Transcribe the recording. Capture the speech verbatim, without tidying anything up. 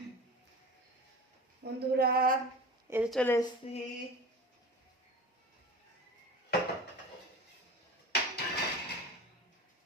বন্ধুরা, এর চলে এসেছি।